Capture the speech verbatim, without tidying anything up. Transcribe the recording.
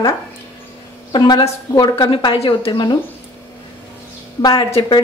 पण मला गोड कमी पाहिजे होते म्हणून बाहेरचे पेढे.